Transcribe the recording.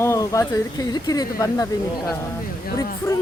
맞아. 이렇게라도 만나뵈니까. 우리 푸른.